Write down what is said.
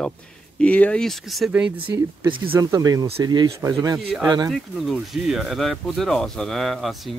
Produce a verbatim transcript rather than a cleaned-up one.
E é isso que você vem pesquisando também, não seria isso mais ou menos? É, a né? Tecnologia, ela é poderosa, né? Assim,